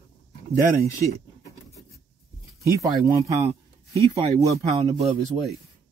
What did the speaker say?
That ain't shit. He fight 1 pound. He fight 1 pound above his weight.